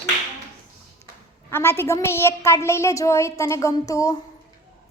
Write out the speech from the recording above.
આમાંથી ગમે એ એક કાર્ડ લઈ લેજો હોય તને ગમતું.